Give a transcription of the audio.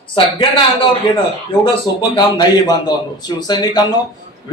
सगळ्यांना अंगावर घेणं एवढं सोपं काम नाहीये बांधवांनो, शिवसैनिकांनो.